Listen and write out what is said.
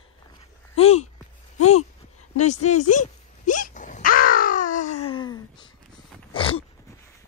Vem, vem. 1, 2, 3 e... Ah!